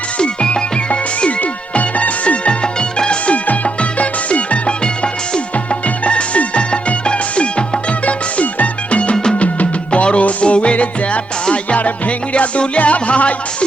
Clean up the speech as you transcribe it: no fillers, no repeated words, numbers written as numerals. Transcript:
বড় বউয়ের জ্যাঠা আর ভেংড়িয়া দুলিয়া ভাই।